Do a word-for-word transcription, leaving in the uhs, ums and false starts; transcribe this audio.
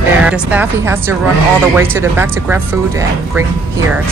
There, the staff, he has to run all the way to the back to grab food and bring here.